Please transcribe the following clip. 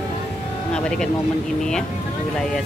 Mengabadikan momen ini ya di wilayah.